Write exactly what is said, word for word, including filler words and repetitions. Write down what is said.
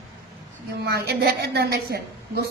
এ দেখেন, এ দেখেন, দেখছেন।